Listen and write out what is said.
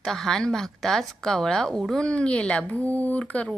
तहान भागताच कावळा उडून गेला भूर करून.